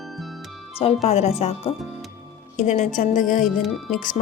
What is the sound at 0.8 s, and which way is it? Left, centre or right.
Speech, left.